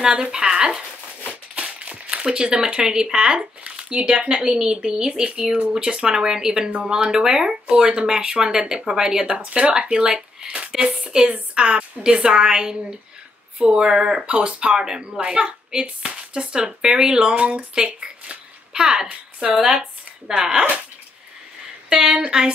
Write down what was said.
Another pad, which is the maternity pad. You definitely need these if you just want to wear an even normal underwear or the mesh one that they provide you at the hospital. I feel like this is designed for postpartum. Like, yeah, it's just a very long, thick pad. So that's that. Then I